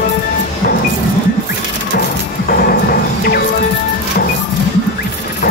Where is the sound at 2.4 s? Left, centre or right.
Left.